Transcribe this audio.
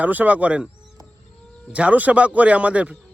ঝাড়ু সেবা করেন। ঝাড়ু সেবা করে আমাদের।